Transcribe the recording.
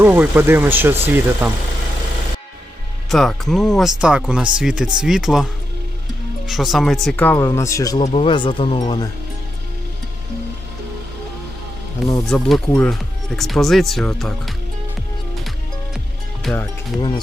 Дорогу і подивимось, що світить там. Так, ну ось так у нас світить світло. Що саме цікаве, у нас ще ж лобове затоноване. А ну от заблокую експозицію отак. Так, і воно.